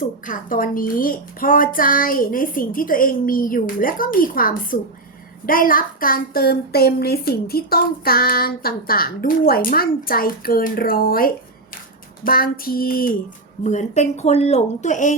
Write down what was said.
สุขค่ะตอนนี้พอใจในสิ่งที่ตัวเองมีอยู่และก็มีความสุข ได้รับการเติมเต็มในสิ่งที่ต้องการต่างๆด้วยมั่นใจเกินร้อย บางทีเหมือนเป็นคนหลงตัวเอง